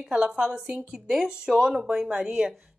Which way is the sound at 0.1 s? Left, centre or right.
Right.